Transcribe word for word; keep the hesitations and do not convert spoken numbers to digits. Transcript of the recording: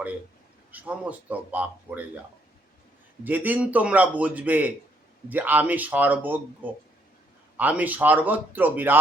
সমস্ত পাপ করে যাও। যেদিন তোমরা বুঝবে যে আমি সর্বজ্ঞ, আমি সর্বত্র বিরাজ।